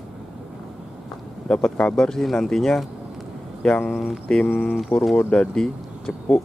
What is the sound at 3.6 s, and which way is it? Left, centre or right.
Speech, centre.